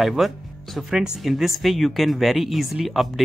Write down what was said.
So friends, in this way you can very easily update.